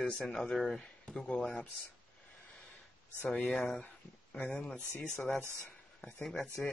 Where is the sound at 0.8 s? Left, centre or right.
Centre.